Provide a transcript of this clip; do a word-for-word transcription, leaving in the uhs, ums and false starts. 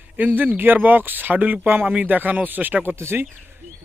Engine, gear box, hydraulic pump আমি দেখানোর চেষ্টা করতেছি।